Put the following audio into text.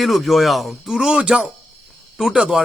လို့ပြောရအောင်သူတို့ကြောင့်တိုးတက်သွား။